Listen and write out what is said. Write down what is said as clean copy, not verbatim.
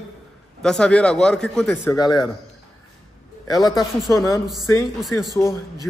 Da Saveiro agora, o que aconteceu, galera? Ela tá funcionando sem o sensor de